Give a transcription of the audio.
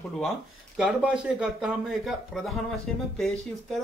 පුළුවන්. ගර්භාෂය ගත්තාම ඒක ප්‍රධාන වශයෙන්ම පේශි ස්තර.